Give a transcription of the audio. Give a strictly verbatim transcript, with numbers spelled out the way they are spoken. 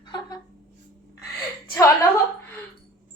চলো।